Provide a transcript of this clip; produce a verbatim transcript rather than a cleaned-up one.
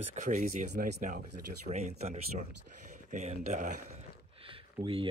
Was crazy. It's nice now because it just rained thunderstorms, and uh, we.